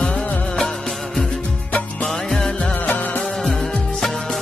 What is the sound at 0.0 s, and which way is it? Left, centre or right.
Music of bollywood, left.